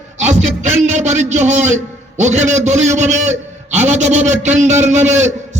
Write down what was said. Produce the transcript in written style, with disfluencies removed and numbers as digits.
আজকে টেন্ডার বাণিজ্য হয়, ওখানে দলীয়ভাবে আলাদাভাবে টেন্ডার নামে।